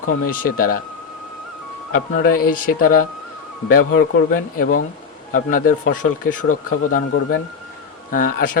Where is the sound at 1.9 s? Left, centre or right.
Left.